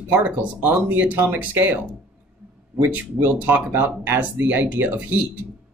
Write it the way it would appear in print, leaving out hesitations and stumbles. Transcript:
Particles on the atomic scale, which we'll talk about as the idea of heat.